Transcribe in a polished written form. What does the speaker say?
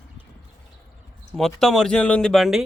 మొత్తం ఒరిజినల్ ఉంది బండి.